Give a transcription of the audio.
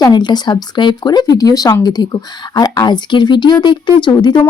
চ্যানেলটা সাবস্ক্রাইব করে ভিডিওর সঙ্গে থেকো। আর আজকের ভিডিও দেখতে যদি তোমার